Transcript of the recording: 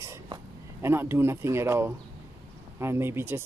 And not do nothing at all, and maybe just